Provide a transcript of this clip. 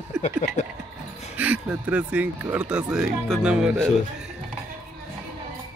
La tres bien corta, se está enamorada.